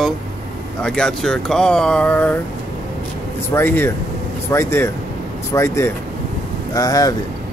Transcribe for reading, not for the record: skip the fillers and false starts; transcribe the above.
I got your car. It's right here. It's right there. It's right there. I have it.